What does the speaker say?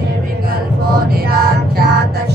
विकल्पो निराख्यात।